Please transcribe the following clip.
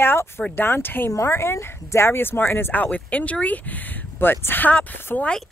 Out for Dante Martin. Darius Martin is out with injury, but top flight.